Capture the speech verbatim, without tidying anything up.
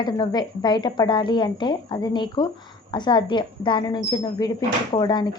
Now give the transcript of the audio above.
నువ్వే బయటపడాలి అంటే అది నీకు అసాధ్యం. దాని నుంచి నువ్వు విడిపించుకోవడానికి.